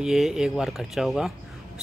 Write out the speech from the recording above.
ये एक बार खर्चा होगा।